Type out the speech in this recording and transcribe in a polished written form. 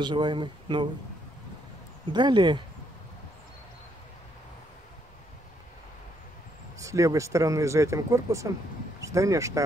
Называемый новый. Далее, с левой стороны за этим корпусом здание штаба.